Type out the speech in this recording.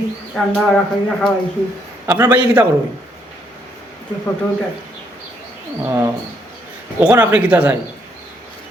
রান্না বাড়া করিয়া খাওয়াইছি। আপনার ভাই কিতা করবেন? ফটো উঠাই। ওখানে আপনি কিতা চাই?